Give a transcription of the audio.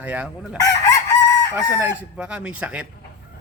Hayaan ko na lang. Kaso naisip baka may sakit.